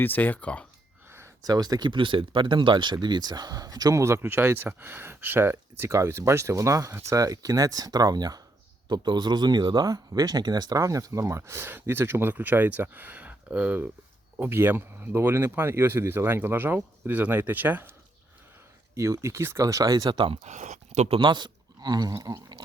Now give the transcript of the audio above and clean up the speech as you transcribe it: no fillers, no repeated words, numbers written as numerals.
Дивіться, яка. Це ось такі плюси. Тепер йдемо далі. Дивіться, в чому заключається ще цікавість. Бачите, вона це кінець травня. Тобто, зрозуміло, да? Вишня, кінець травня, це нормально. Дивіться, в чому заключається об'єм доволі непоганий. І ось дивіться, легенько нажав, дивіться, з неї тече, і кістка лишається там. Тобто в нас.